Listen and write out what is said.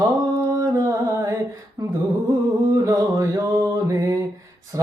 দু নয়নে।